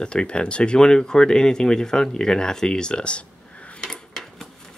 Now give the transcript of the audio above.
The 3-pin. So if you want to record anything with your phone, you're going to have to use this.